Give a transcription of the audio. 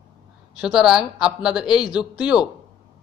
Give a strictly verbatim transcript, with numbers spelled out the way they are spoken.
সুতরাং আপনাদের এই যুক্তিও।